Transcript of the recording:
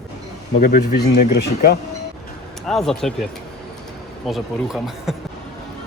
Mogę być winny grosika? A, zaczepię. Może porucham.